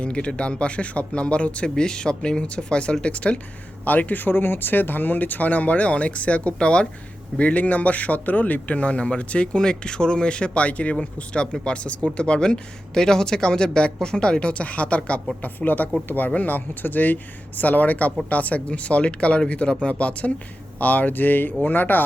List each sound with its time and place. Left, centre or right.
0.0 s speech: left
1.7 s speech: centre
3.8 s a man's voice: left
15.6 s a man's voice: left